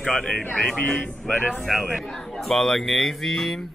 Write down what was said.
Got a baby lettuce salad. Bolognese.